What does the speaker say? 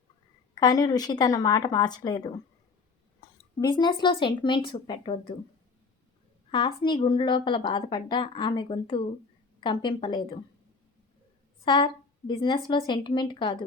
కానీ ఋషి తన మాట మార్చలేదు. బిజినెస్లో సెంటిమెంట్స్ పెట్టొద్దు. హాసిని గుండెలోపల బాధపడ్డా ఆమె గొంతు కంపింపలేదు. సార్, బిజినెస్లో సెంటిమెంట్ కాదు.